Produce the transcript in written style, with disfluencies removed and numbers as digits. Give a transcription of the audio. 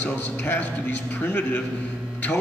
Ourselves attached to these primitive,